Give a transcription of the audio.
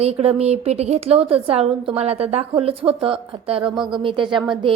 इकडं मी पीठ घेतलं होतं चाळून, तुम्हाला आता दाखवलंच होतं. तर मग मी त्याच्यामध्ये.